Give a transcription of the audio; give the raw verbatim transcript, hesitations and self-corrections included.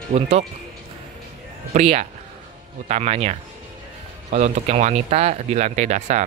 Untuk pria utamanya. Kalau untuk yang wanita di lantai dasar.